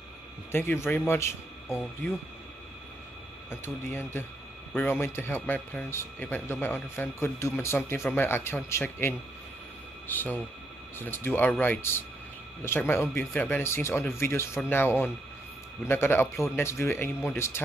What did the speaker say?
Thank you very much, all of you. Until the end, we are meant to help my parents if I though my other fam could do something from my account check in. So let's do our rights. Let's check my own behind the scenes on the videos from now on. We're not gonna upload next video anymore this time.